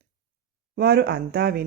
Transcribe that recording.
వారు అంతా విని.